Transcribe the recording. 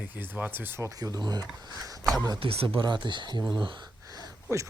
Якісь 20%, думаю, треба ти забирати і воно. Хоч.